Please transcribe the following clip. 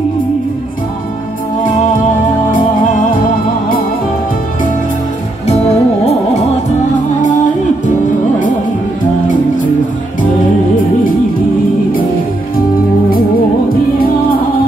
我在等待着美丽的姑娘。